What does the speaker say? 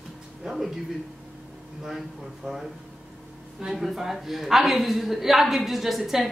Yeah, I'm gonna give it 9.5. 9.5. Yeah. I give this dress a 10.